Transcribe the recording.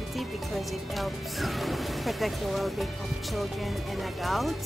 Because it helps protect the well-being of children and adults.